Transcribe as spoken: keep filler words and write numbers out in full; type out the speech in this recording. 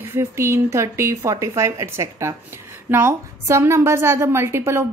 fifteen, thirty, forty-five, et cetera. Now some numbers are the multiple of